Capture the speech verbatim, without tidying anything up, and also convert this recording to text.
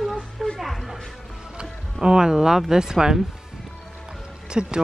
Oh, I love this one. It's adorable.